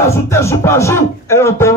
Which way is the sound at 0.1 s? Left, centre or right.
Centre.